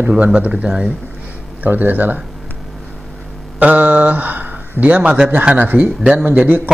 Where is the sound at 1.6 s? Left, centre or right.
Right.